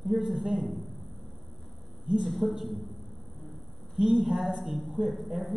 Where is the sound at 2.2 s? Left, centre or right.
Centre.